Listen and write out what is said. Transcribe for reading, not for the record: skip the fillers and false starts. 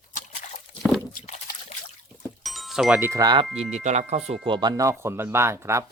สวัสดีครับ ยินดีต้อนรับเข้าสู่ครัวบ้านนอกคนบ้านๆครับ